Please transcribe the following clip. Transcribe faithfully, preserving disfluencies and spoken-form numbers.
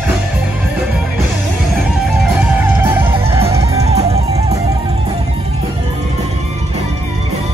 (no speech)